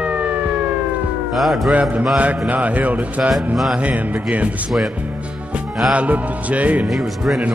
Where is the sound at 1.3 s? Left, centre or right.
Centre.